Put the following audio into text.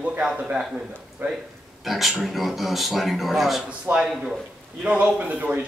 Look out the back window, right? Back screen door, the sliding door, yes. All right, the sliding door. You don't open the door, you